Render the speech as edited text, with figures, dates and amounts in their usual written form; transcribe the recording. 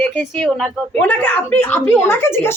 দেখেছি ওনাকে। ওনাকে আপনি ওনাকে জিজ্ঞেস।